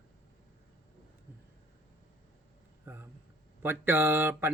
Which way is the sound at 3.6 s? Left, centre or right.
Centre.